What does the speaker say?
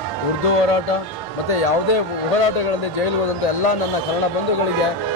ಉರ್ದು ಹೋರಾಟ ಮತ್ತು ಯಾವುದೇ ಹೋರಾಟಗಳಲ್ಲಿ ಜೈಲಿಗೆ ಹೋದಂಥ ಎಲ್ಲ ನನ್ನ ಕನ್ನಡ ಬಂಧುಗಳಿಗೆ.